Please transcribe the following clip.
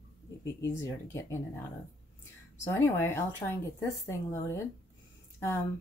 It'd be easier to get in and out of. So anyway, I'll try and get this thing loaded.